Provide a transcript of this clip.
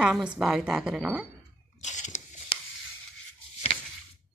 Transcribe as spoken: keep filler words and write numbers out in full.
Chalmers භාවිතා කරනවා.